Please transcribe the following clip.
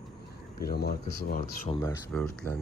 Bira markası vardı. Somers Böğürtlen.